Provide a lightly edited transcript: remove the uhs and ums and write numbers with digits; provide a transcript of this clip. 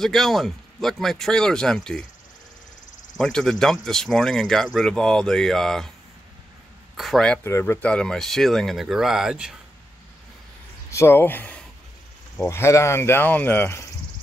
How's it going? Look, my trailer's empty. Went to the dump this morning and got rid of all the crap that I ripped out of my ceiling in the garage. So we'll head on down to